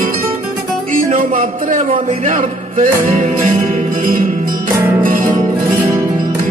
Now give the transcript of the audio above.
Y no me atrevo a mirarte.